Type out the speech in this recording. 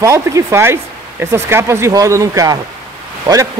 Falta que faz essas capas de roda num carro. Olha.